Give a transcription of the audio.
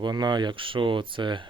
Вона, якщо це